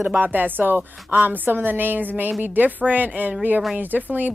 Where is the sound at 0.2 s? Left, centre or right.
Right.